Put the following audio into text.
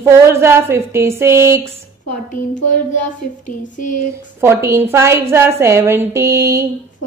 Fours are 56. 14 fours are 56. 14 fives are 70.